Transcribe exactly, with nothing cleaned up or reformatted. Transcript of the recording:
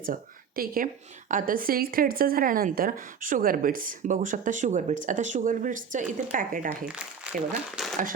ठीक आहे. आता सिल्क थ्रेडचं झाल्यानंतर शुगर बीट्स बघू शकता. शुगर बीट्स, आता शुगर बीट्सचं इथे पॅकेट आहे, हे बघा अशा.